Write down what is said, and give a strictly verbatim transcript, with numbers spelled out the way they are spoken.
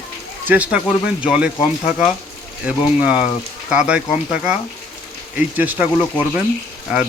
চেষ্টা করবেন জলে কম থাকা এবং কাদায় কম থাকা, এই চেষ্টাগুলো করবেন।